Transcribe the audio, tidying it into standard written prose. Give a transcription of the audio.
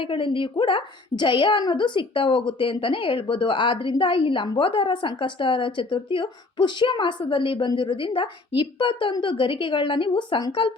ಗಳಲ್ಲಿಯೂ ಕೂಡ ಜಯ ಅನ್ನೋದು ಸಿಗ್ತಾ ಹೋಗುತ್ತೆ ಅಂತಲೇ ಹೇಳ್ಬೋದು. ಆದ್ದರಿಂದ ಈ ಲಂಬೋದರ ಸಂಕಷ್ಟಹರ ಚತುರ್ಥಿಯು ಪುಷ್ಯ ಮಾಸದಲ್ಲಿ ಬಂದಿರೋದ್ರಿಂದ 21 ಗರಿಕೆಗಳನ್ನ ನೀವು ಸಂಕಲ್ಪ.